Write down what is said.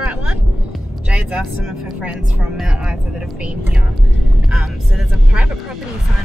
Right one. Jade's asked some of her friends from Mount Isa that have been here. So there's a private property sign.